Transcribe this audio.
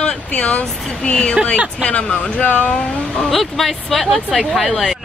How it feels to be like Tana Mongeau. Look, my sweat looks like highlight.